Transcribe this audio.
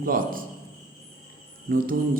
Cloth, নতুন।